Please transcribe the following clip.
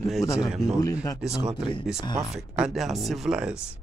Nigeria, no. This country is perfect and they are civilized.